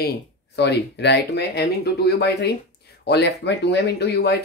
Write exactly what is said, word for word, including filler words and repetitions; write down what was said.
नहीं sorry right में m into two u by three और left में two m into u by.